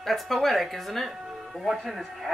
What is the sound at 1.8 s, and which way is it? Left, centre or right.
Speech, centre.